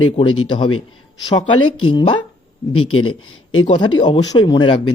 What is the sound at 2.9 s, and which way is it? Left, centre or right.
Speech, left.